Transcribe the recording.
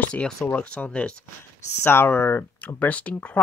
He also works on this sour bursting.